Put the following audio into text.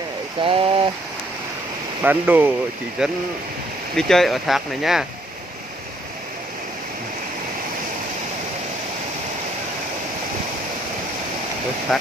Sẽ bản đồ chỉ dẫn đi chơi ở thác này nha. Thác.